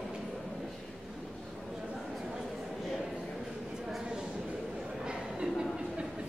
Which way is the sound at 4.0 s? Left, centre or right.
Centre.